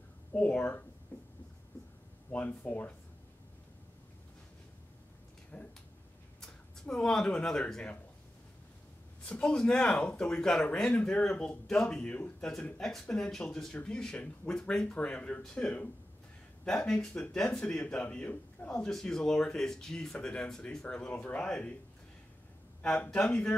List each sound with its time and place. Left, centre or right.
0.3 s speech: centre
1.1 s writing: left
2.3 s speech: left
5.5 s speech: left
6.4 s speech: centre
9.2 s speech: centre
20.8 s speech: left
22.8 s speech: left